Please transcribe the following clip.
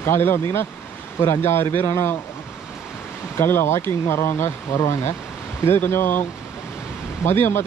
காலையில் வந்தீங்கன்னா ஒரு 5-6 பேர் ஆனால் காலையில் வாக்கிங் வருவாங்க. இதே கொஞ்சம் மதியம்.